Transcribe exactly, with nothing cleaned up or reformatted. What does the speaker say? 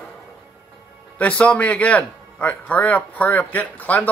They saw me again. Alright, hurry up, hurry up, get, climb the